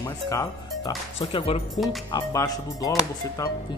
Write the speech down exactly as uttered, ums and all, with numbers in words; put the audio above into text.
Mais caro, tá? Só que agora com a baixa do dólar você tá com